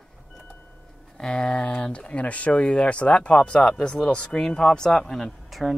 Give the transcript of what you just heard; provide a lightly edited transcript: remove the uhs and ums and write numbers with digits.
And I'm going to show you there. So that pops up. This little screen pops up. I'm going to turn